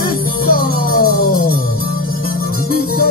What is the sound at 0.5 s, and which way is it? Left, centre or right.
Music, left.